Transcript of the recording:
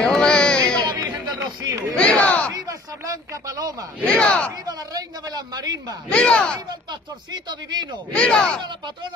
¡Viva la Virgen del Rocío! ¡Viva! ¡Viva esa blanca paloma! ¡Viva! ¡Viva la reina de las marismas! ¡Viva! ¡Viva el pastorcito divino! ¡Viva! ¡Viva la patrona!